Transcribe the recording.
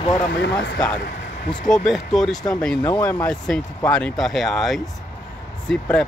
Agora meio mais caro. Os cobertores também não é mais R$ 140. Se prepara.